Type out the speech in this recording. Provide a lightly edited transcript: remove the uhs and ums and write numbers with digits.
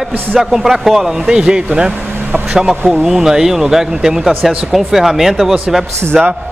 Vai precisar comprar cola, não tem jeito, né? Pra puxar uma coluna aí, um lugar que não tem muito acesso com ferramenta, você vai precisar.